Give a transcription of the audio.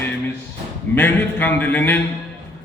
Mevlüt Kandili'nin.